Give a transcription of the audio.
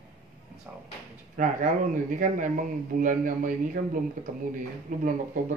Insya Allah. Nah kalau ini kan emang bulannya sama ini kan belum ketemu nih, lu bulan Oktober.